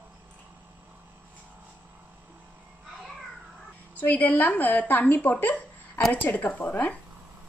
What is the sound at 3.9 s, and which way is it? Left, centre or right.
A woman's voice, left.